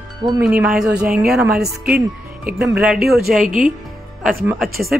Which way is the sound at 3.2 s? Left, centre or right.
Right.